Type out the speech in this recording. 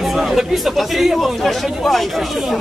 Написано по требованию.